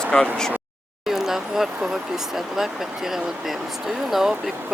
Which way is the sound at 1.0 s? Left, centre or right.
Centre.